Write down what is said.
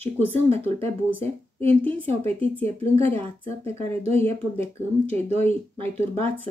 Și cu zâmbetul pe buze, îi întinse o petiție plângăreață pe care doi iepuri de câmp, cei doi mai turbați.